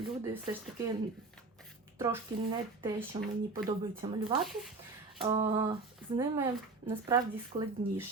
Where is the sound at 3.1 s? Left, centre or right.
Centre.